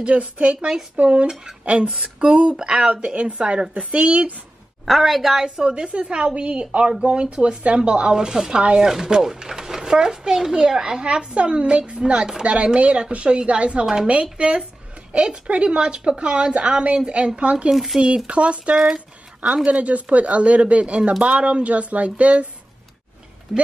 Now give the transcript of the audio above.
Just take my spoon and scoop out the inside of the seeds. Alright guys, so this is how we are going to assemble our papaya boat. First thing here, I have some mixed nuts that I made. I can show you guys how I make this. It's pretty much pecans, almonds, and pumpkin seed clusters. I'm gonna just put a little bit in the bottom, just like this.